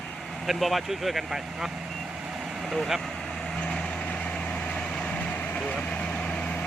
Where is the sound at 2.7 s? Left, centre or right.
Centre.